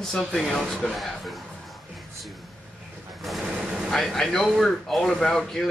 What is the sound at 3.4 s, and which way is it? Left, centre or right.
Gunshot, centre.